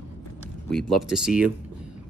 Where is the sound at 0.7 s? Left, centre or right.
Centre.